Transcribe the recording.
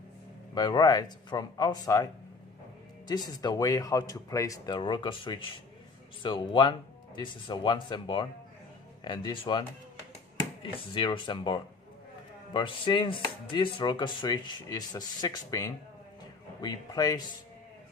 By right from outside, this is the way how to place the rocker switch. So one, this is a 1 symbol, and this one is 0 symbol. But since this rocker switch is a 6 pin, we place